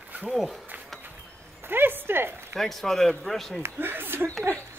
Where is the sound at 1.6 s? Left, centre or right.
Right.